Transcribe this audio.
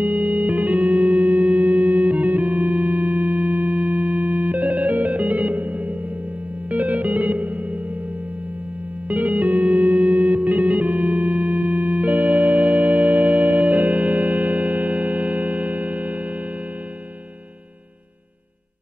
(no speech)